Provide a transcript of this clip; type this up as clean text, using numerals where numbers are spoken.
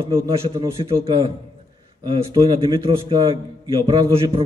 Од нашата носителка Стојна Димитровска ја образложи.